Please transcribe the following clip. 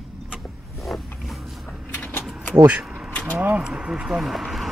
Už. No, už tam.